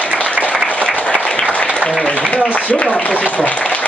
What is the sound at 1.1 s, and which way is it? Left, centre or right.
Applause, left.